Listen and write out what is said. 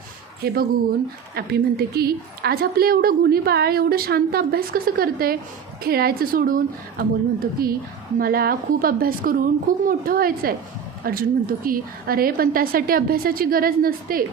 हे बघून आपी म्हणते की आज आपलं एवढं गुणी बाळ एवढं शांत अभ्यास कसं करतंय खेळायचं सोडून? अमोल म्हणतो की मला खूप अभ्यास करून खूप मोठं व्हायचं आहे. अर्जुन म्हणतो की अरे, पण त्यासाठी अभ्यासाची गरज नसते.